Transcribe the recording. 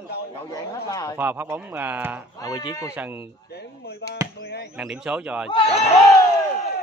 Pha phát bóng ở vị trí của sân nâng điểm số cho.